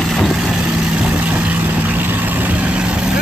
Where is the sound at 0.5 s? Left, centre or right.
Centre.